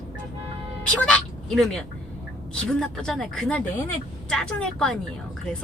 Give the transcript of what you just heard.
피곤해! 이러면 기분 나쁘잖아요. 그날 내내 짜증낼 거 아니에요. 그래서.